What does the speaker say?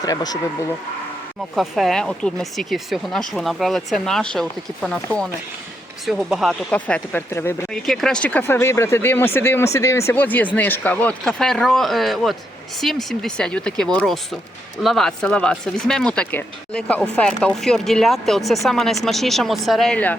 Треба, щоб було. Кафе, отут ми стільки всього нашого набрали. Це наше, отакі панатони. Всього багато. Кафе тепер треба вибрати. Яке краще кафе вибрати? Дивимося, дивимося, дивимося. От є знижка. От кафе от 7,70, отаке во росу. Лаваца, лаваца. Візьмемо таке. Велика оферта, у fior di latte, оце сама найсмачніша моцарелля.